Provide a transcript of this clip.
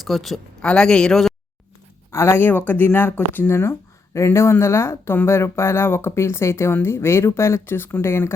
చేసుకోవచ్చు. అలాగే ఈరోజు అలాగే ఒక దినార్కి వచ్చిందను 290 రూపాయల ఒక పీల్స్ అయితే ఉంది. 1000 రూపాయలకు చూసుకుంటే కనుక.